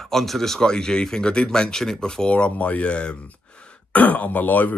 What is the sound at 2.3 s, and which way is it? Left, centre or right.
Speech, left.